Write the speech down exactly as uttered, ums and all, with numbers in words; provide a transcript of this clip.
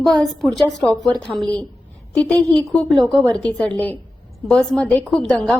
बस पुढच्या स्टॉपवर थांबली. तिथेही खूप लोक वरती चढले. बसमध्ये खूप दंगा.